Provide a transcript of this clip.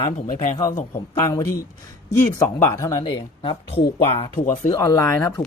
านผมไม่แพงค่าขนส่งผมตั้งไว้ที่ 22 บาทเท่านั้นเองนะครับ ถูกกว่าซื้อออนไลน์นะครับถูก